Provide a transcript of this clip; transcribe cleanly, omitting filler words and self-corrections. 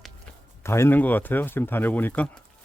다 있는 것 같아요. 지금 다녀보니까.